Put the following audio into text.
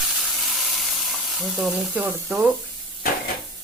തൂമിച്ച് കൊടുത്തു.